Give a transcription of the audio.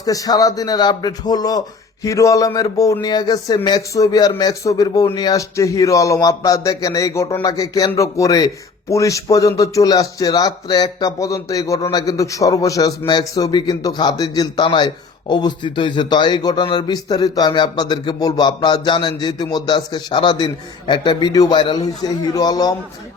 আজকে সারাদিনের আপডেট হলো হিরো আলমের বউ নিয়ে গেছে ম্যাক্সবি, আর ম্যাক্সবির বউ নিয়ে আসছে হিরো আলম। আপনারা দেখেন এই ঘটনাকে কেন্দ্র করে পুলিশ পর্যন্ত চলে আসছে। রাত্রে 1টা পর্যন্ত এই ঘটনা কিন্তু সর্বশেষ ম্যাক্সবি কিন্তু হাতিরঝিল থানায় অবস্থিত হয়েছে। তো এই ঘটনার বিস্তারিত আমি আপনাদেরকে বলবো। আপনারা জানেন যে ইতিমধ্যে আজকে সারাদিন একটা ভিডিও ভাইরাল হয়েছে, হিরো আলম।